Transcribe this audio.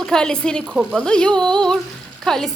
Karli seni kovalıyor. Karli.